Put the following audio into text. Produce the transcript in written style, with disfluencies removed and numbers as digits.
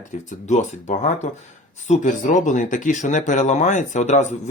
Це досить багато. Супер зроблений, такий, що не переламається. Одразу.